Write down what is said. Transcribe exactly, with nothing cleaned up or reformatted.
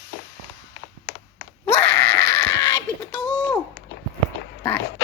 ว้ายปิดประตู ตาย